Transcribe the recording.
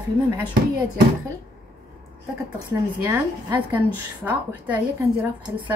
في الماء مع شوية ديال الخل حتى كتغسل مزيان، عاد كنشفها وحتى هي كنديرها في واحد.